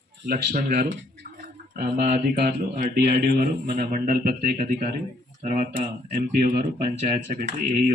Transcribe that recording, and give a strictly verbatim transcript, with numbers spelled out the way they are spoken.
లక్ష్మణ్ గారు, ఆ, మా అధికారులు, డిఆర్డిఓ గారు, మన మండల్ ప్రత్యేక అధికారి, తర్వాత ఎంపీఓ గారు, పంచాయత్ సెక్రటరీ, ఏఈఓ.